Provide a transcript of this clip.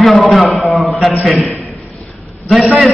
Of that cell. जैसा.